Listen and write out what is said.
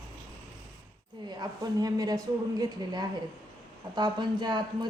ते आपण ह्या मिऱ्या सोडून घेतलेल्या आहेत. आता आपण ज्या आतमध्ये.